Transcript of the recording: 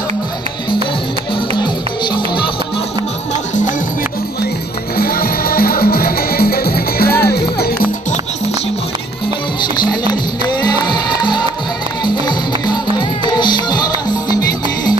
شخ مخ مخ مخ مخ قلبي الله يهديك. طوبيس جيبوا ليك ما تمشيش على رجليك. شكارة.